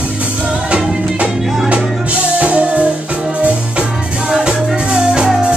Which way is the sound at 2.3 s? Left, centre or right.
Right.